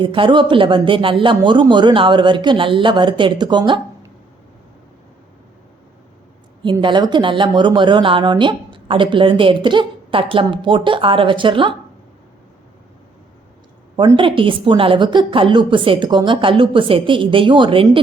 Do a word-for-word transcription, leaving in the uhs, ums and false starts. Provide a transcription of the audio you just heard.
கருவேப்பிலை வந்து நல்லா மொறு மொறுன்னு ஆகிற வரைக்கும் நல்லா வறுத்து எடுத்துக்கோங்க. இந்த அளவுக்கு நல்லா மொறு மொறுன்னு ஆனோடனே அடுப்புலேருந்து எடுத்துகிட்டு தட்டில் போட்டு ஆற வச்சிடலாம். ஒன்றரை டீஸ்பூன் அளவுக்கு கல் உப்பு சேர்த்துக்கோங்க. கல் உப்பு சேர்த்து இதையும் ரெண்டு.